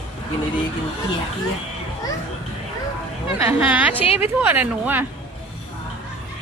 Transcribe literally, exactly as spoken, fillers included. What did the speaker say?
กินดีๆกินเกียเกีย นั่นน่ะหาชี้ไปทั่วน่ะหนูอ่ะ